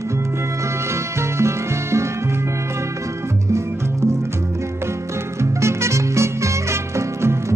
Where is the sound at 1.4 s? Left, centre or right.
Right.